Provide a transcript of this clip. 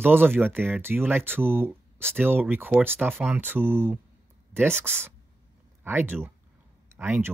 Those of you out there, do you like to still record stuff onto discs? I do. I enjoy.